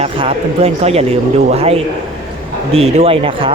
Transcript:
นะครับ เพื่อนๆก็อย่าลืมดูให้ ดีด้วยนะครับ